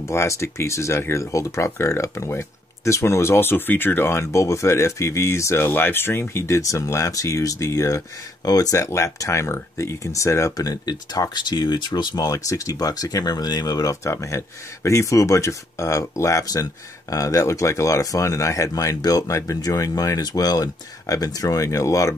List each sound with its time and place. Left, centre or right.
0.0 s speech: left
5.7 s speech: left
8.5 s speech: left
8.7 s speech: left
14.0 s speech: left